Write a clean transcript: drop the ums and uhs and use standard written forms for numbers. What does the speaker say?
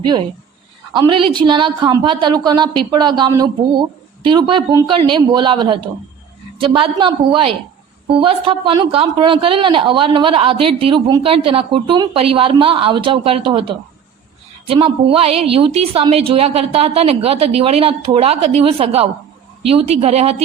સભ્યોએ અમરેલી જિલ્લાના ખાંભા તાલુકાના પીપળા ગામનો ભુવો ધીરુભાઈ ભૂંકણને બોલાવેલ હતો, જે બાદમાં ભુવાએ ભુવા સ્થાપવાનું કામ પૂર્ણ કરેલ અને અવારનવાર આધેડ ધીરુ ભૂંકણ તેના કુટુંબ પરિવારમાં આવજાવ કરતો હતો, જેમાં ભુવાએ યુવતી સામે જોયા કરતા હતા અને ગત દિવાળીના થોડાક દિવસ અગાઉ યુવતી ઘરે હતી.